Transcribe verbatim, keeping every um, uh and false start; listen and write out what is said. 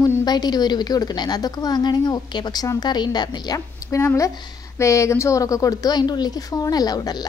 മുൻപായിട്ട് ഇരുപത് രൂപയ്ക്ക് കൊടുക്കണ്ടായിരുന്നു. അതൊക്കെ വാങ്ങുകയാണെങ്കിൽ ഓക്കെ, പക്ഷെ നമുക്ക് അറിയണ്ടായിരുന്നില്ല. പിന്നെ നമ്മൾ വേഗം ചോറൊക്കെ കൊടുത്തു. അതിന്റെ ഉള്ളിലേക്ക് ഫോൺ അലൗഡ് അല്ല.